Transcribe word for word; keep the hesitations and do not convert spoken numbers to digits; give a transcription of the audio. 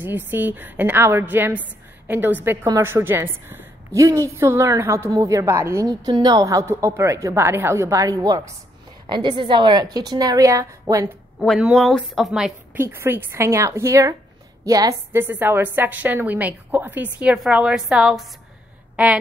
You see in our gyms, in those big commercial gyms. You need to learn how to move your body. You need to know how to operate your body, how your body works. And this is our kitchen area when, when most of my peak freaks hang out here. Yes, this is our section. We make coffees here for ourselves. And